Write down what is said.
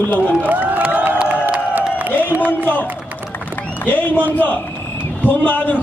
उल्लङ्घन गर्छ। यही मञ्च खोमबहादुर।